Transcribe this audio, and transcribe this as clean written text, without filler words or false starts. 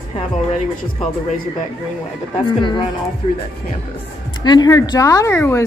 Have already, which is called the Razorback Greenway, but that's going to run all through that campus. And her daughter was